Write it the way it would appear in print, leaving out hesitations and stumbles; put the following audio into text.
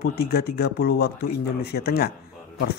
23.30 waktu Indonesia Tengah.